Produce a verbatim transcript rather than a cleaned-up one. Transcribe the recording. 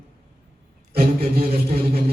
तालुक्याचे राष्ट्रवादी काँग्रेस.